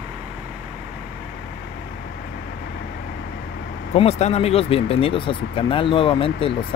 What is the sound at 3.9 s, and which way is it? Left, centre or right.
Speech, left.